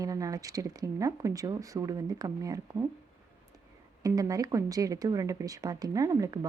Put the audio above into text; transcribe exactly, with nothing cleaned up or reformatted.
நனைச்சிட்டு எடுத்தீங்கன்னா கொஞ்சம் சூடு வந்து கம்மியாக இருக்கும். இந்த மாதிரி கொஞ்சம் எடுத்து உருண்டை பிடிச்சி பார்த்திங்கன்னா நம்மளுக்கு.